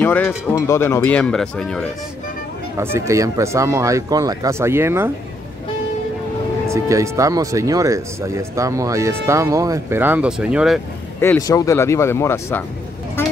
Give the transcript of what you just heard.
Señores, un 2 de noviembre, señores. Así que ya empezamos ahí con la casa llena. Así que ahí estamos, señores. Ahí estamos, esperando, señores, el show de la Diva de Morazán.